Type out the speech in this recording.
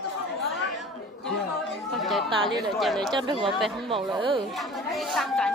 Con chạy ta đi lại chạy lấy cho nó vào về không bảo nữa.